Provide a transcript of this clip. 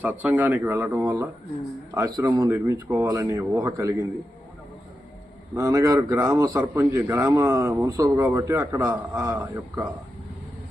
సత్సంగానికి వెళ్ళడం వల్ల ఆశ్రమం నిర్మించుకోవాలనే ఊహ కలిగింది. నాన్నగారు గ్రామ సర్పంచ్, గ్రామ మున్సబు కాబట్టి అక్కడ ఆ యొక్క